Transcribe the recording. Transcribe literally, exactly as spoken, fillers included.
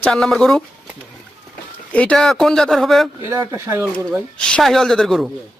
চার নম্বর গরু, এটা কোন জাতের হবে? এটা একটা সাইওয়াল গরু ভাই। শাহিওয়াল জাতের গরু।